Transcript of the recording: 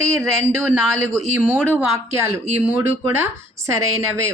2, 4 ఈ మూడు వాక్యాలు, ఈ మూడు కూడా సరైనవే.